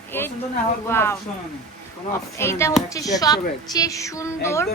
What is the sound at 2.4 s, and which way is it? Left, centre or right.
A woman's voice, centre.